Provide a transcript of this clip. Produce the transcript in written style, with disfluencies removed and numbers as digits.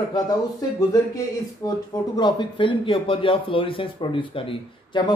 रखा था उससे गुजर के इस फोटोग्राफिक फिल्म के ऊपर जो है फ्लोरेसेंस प्रोड्यूस करी, चमक।